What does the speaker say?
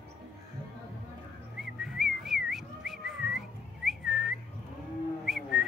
(no speech)